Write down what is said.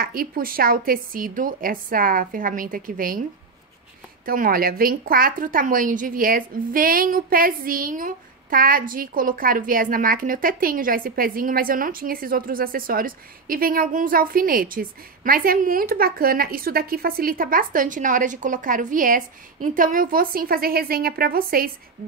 E puxar o tecido, essa ferramenta que vem. Então, olha, vem 4 tamanhos de viés, vem o pezinho, tá? De colocar o viés na máquina. Eu até tenho já esse pezinho, mas eu não tinha esses outros acessórios. E vem alguns alfinetes. Mas é muito bacana, isso daqui facilita bastante na hora de colocar o viés. Então, eu vou sim fazer resenha pra vocês.